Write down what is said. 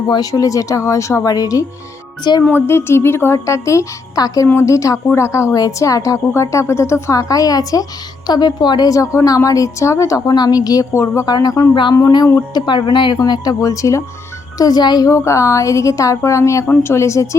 বয়স হলে যেটা হয় সবারেরই। নিচের মধ্যে টিভির ঘরটাতেই তাকের মধ্যেই ঠাকুর রাখা হয়েছে, আর ঠাকুর ঘরটা আপাতত ফাঁকাই আছে। তবে পরে যখন আমার ইচ্ছা হবে তখন আমি গিয়ে করব, কারণ এখন ব্রাহ্মণেও উঠতে পারবে না এরকম একটা বলছিল। তো যাই হোক, এদিকে তারপর আমি এখন চলে এসেছি।